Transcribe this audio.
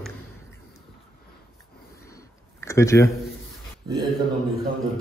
Good, yeah? The economy.